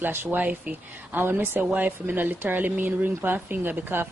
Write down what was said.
Slash wifey. And when mi seh wifey, mi nuh literally mean ring pon finger, because